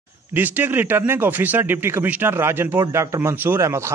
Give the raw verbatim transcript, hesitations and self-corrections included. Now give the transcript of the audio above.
District Returning Officer Deputy Commissioner Rajanpur Doctor Mansoor Ahmad.